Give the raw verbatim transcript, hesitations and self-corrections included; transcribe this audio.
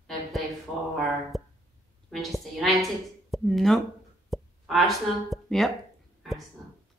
They play for Manchester United. Nope. Arsenal. Yep. Arsenal.